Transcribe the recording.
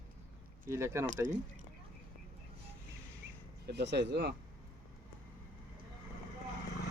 ఈ లెక్కన ఉంటాయి, పెద్ద సైజు.